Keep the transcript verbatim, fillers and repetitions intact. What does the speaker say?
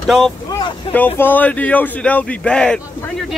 Don't, don't fall into the ocean, that would be bad. Turn your